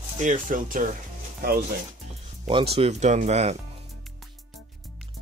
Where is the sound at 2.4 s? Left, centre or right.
Right.